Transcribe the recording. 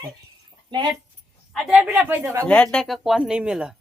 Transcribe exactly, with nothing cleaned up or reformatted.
લે હેડ. આ દે બેટા ભાઈ દવડાવું. લેટ ને કે કોણ નહીં મેલે.